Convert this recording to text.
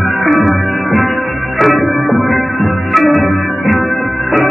(no speech)